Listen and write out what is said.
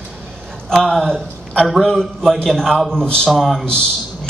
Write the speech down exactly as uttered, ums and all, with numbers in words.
Uh, I wrote like an album of songs.